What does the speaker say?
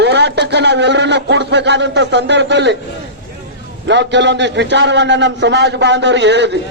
ಹೋರಾಟಕ್ಕೆ ನಾವೆಲ್ಲರನ್ನ ಕೂಡಿಸ್ಬೇಕಾದಂತ ಸಂದರ್ಭದಲ್ಲಿ ನಾವು ಕೆಲವೊಂದಿಷ್ಟು ವಿಚಾರವನ್ನ ನಮ್ಮ ಸಮಾಜ ಬಾಂಧವರಿಗೆ ಹೇಳಿದ್ವಿ.